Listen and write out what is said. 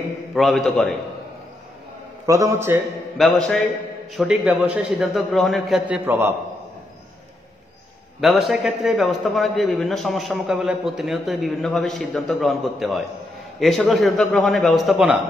প্রভাবিত করে। প্রথম হচ্ছে সঠিক ব্যবসায়িক সিদ্ধান্ত গ্রহণের ক্ষেত্রে প্রভাব। ব্যবসায় ক্ষেত্রে ব্যবস্থাপনাকে বিভিন্ন সমস্যা মোকাবেলায় প্রতিনিয়ত বিভিন্নভাবে সিদ্ধান্ত গ্রহণ করতে হয়। এই সকল সিদ্ধান্ত গ্রহণে ব্যবস্থাপনা।